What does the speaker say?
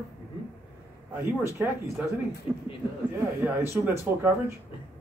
Mm-hmm. He wears khakis, doesn't he? He does. Yeah. I assume that's full coverage?